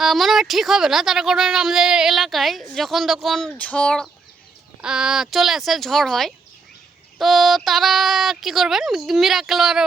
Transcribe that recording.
মনে হয় ঠিক হবে না। তার কারণ আমাদের এলাকায় যখন তখন ঝড় চলে আসে, ঝড় হয়, তো তারা কী করবেন, মিরাকেল।